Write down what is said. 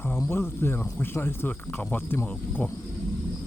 Ambos hoshina isro kabatima ko.